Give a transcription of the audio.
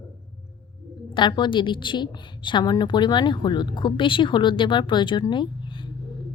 তারপর দিয়ে দিচ্ছি সামান্য পরিমাণে হলুদ। খুব বেশি হলুদ দেবার প্রয়োজন নেই।